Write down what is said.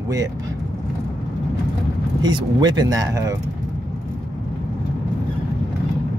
Whip. He's whipping that hoe.